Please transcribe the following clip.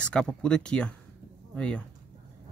Escapa por aqui, ó. Aí, ó.